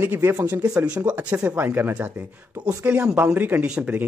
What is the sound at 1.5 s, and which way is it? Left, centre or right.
Speech, right.